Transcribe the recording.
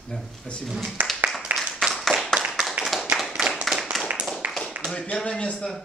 Да, спасибо. Ну и первое место.